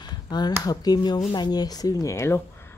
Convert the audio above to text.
Nó hợp kim nhôm với magie siêu nhẹ luôn.